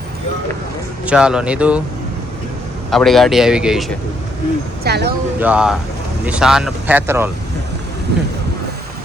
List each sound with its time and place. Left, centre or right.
1.0 s speech: centre
2.9 s speech: centre
4.8 s speech: right
5.4 s speech: centre